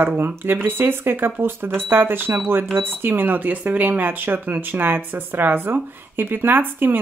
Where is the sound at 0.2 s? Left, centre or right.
Right.